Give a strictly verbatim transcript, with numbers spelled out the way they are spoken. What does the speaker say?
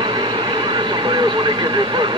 Murder somebody else when they get their butt.